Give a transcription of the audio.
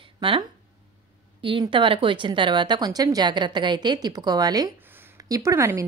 మనం ఇంతవరకు వచ్చిన తర్వాత కొంచెం జాగ్రత్తగా అయితే తిప్పుకోవాలి. ఇప్పుడు మనం